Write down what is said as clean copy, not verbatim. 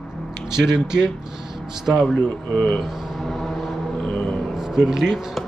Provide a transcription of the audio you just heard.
Черенки вставлю в перліт.